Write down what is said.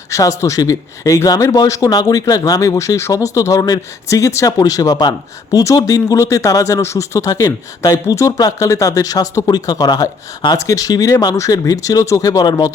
স্বাস্থ্য শিবির। এই গ্রামের বয়স্ক নাগরিকরা গ্রামে বসেই সমস্ত ধরনের চিকিৎসা পরিষেবা পান। পুজোর দিনগুলোতে তারা যেন সুস্থ থাকেন, তাই পুজোর প্রাক্কালে তাদের স্বাস্থ্য পরীক্ষা করা হয়। আজকের শিবিরে মানুষের ভিড় ছিল চোখে পড়ার মতো।